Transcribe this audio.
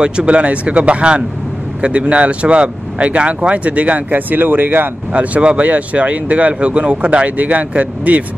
Jubbaland ay iskaga baxaan, kadibna Al-Shabaab ay gacan ku haynta deegaankaasi la wareegaan. Al-Shabaab ayaa shaaciyay in dagaal xoogan uu ka dhacay deegaanka Diif.